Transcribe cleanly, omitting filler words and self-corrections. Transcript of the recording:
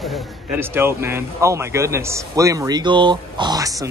That is dope, man. Oh my goodness. William Regal. Awesome.